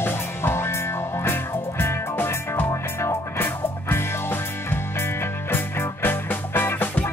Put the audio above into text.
(no speech)